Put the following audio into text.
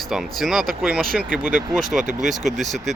Стан. Ціна такої машинки буде коштувати близько 10.